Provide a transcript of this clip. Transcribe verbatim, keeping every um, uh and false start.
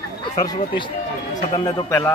सरस्वती सदन ने जो पहला।